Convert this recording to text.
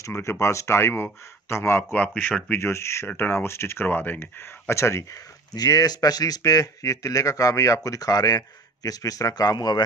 Customer के पास time हो तो हम आपको आपकी शर्ट भी, जो शर्ट है ना, वो स्टिच करवा देंगे। अच्छा जी, ये स्पेशली इस पर ये तिल्ले का काम है, ये आपको दिखा रहे हैं कि इस पर इस तरह काम हुआ हुआ है।